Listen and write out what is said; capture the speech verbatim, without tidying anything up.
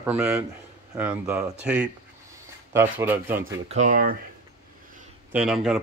Peppermint and the tape. That's what I've done to the car. Then I'm gonna